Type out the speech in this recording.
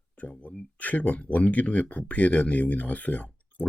자, 7번 원기둥의 부피에 대한 내용이 나왔어요.